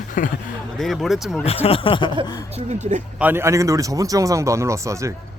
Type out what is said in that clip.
내일 모레쯤 오겠죠? 출근길에. 아니 근데 우리 저번 주 영상도 안 올라왔어 아직.